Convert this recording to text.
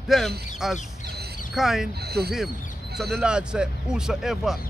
them as kind to him. So the Lord said, whosoever